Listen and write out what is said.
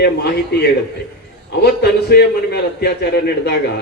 ಮಾಹಿತಿ ಹೇಳುತ್ತೆ. ಅವತ್ತು ಅನಸೂಯಮ್ಮನ ಮೇಲೆ ಅತ್ಯಾಚಾರ ನಡೆದಾಗ.